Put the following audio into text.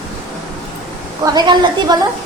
কবেকার লতি বলো?